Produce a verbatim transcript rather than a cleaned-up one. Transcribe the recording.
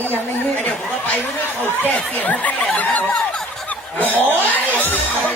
ยังไม่แห้ง เดี๋ยวผมก็ไปไม่เขาแก้เสียงพ่อแก่นะครับ โอ้ย